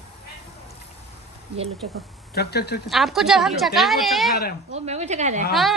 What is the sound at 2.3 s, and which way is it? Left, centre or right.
Speech, left.